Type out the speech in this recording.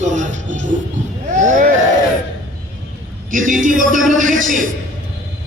করার সুযোগ। কিন্তু ইতিমধ্যে আমরা দেখেছি।